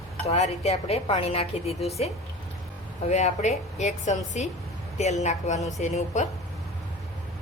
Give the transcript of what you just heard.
તો આ રીતે આપણે પાણી નાખી દીધું છે. હવે આપણે એક ચમચી તેલ નાખવાનું છે એની ઉપર.